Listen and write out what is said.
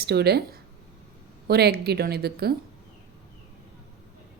ഇവിടെ ഒരു എഗ്ഗ് ഇടണം ಇದಕ್ಕೆ.